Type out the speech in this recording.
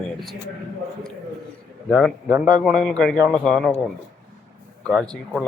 വിചാരിച്ചു. രണ്ടാൾക്ക് വേണമെങ്കിലും കഴിക്കാനുള്ള സാധനമൊക്കെ ഉണ്ട്. കാഴ്ചയ്ക്ക് കൊള്ളാം.